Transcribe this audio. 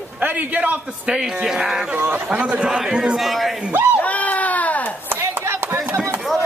Eddie, get off the stage, you hack! Another dark blue line. Yes! His big brother.